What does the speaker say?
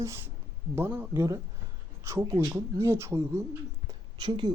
Bana göre çok uygun. Niye çok uygun? Çünkü